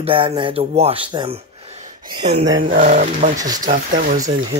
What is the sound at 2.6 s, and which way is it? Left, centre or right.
Speech, right.